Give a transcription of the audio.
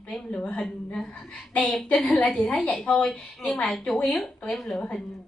Tụi em lựa hình đẹp cho nên là chị thấy vậy thôi, nhưng mà chủ yếu tụi em lựa hình.